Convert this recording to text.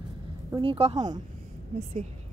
We need to go home. Let me see.